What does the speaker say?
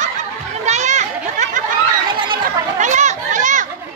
Daya! Layo! Layo!